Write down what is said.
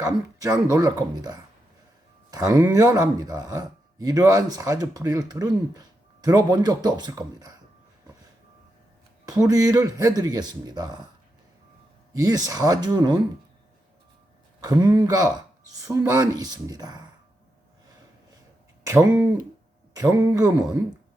깜짝 놀랄 겁니다. 당연합니다. 이러한 사주풀이를 들어본 적도 없을 겁니다. 풀이를 해드리겠습니다. 이 사주는 금과 수만 있습니다. 경금은